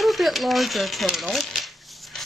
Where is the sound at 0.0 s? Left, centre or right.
Centre.